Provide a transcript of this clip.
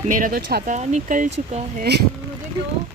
मेरा तो छाता निकल चुका है। मुझे क्यों?